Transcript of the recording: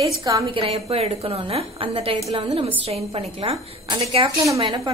காமிக்கிறேன் எப்போ எடுக்கணும்னு. அந்த டயத்துல வந்து நம்ம ஸ்ட்ரெயின் பண்ணிக்கலாம். அந்த கேப்ல நம்ம என்ன